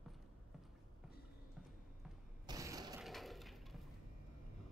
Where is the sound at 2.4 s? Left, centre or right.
Centre.